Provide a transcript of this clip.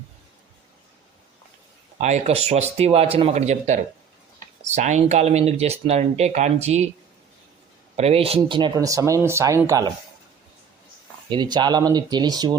ఆ యొక్క స్వస్తి వాచనం అక్కడ చెప్తారు. సాయంకాలం ఎందుకు చేస్తున్నారంటే కాంచి ప్రవేశించినటువంటి సమయం సాయంకాలం. ఇది చాలామంది తెలిసి.